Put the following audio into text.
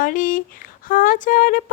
হাজার।